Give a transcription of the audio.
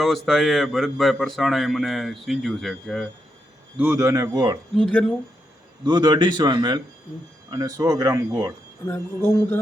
અવસ્થાએ ભરતભાઈ પરસાણાએ મને સીંજ્યું છે કે દૂધ અને ગોળ. દૂધ કેટલું? દૂધ 250 ml અને 100 ગ્રામ ગોળ. અને ગૌમૂત્ર?